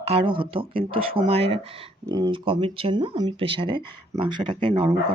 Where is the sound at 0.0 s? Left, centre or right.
Right.